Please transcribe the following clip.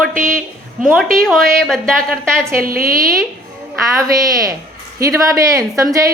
મોટી મોટી હોય બધા કરતા છેલ્લી આવે. હિરવાબેન, સમજાઈ?